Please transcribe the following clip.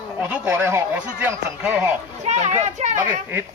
我如果呢吼，我是这样整颗吼，整颗，OK。